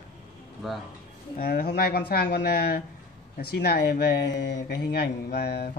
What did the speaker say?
Vâng. Hôm nay con sang con xin lại về cái hình ảnh và.